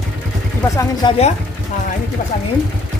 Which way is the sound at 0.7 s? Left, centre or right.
Centre.